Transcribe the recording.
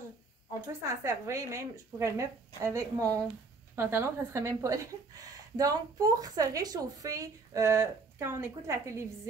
On peut s'en servir, même, je pourrais le mettre avec mon pantalon, ça serait même pas laid. Donc, pour se réchauffer quand on écoute la télévision,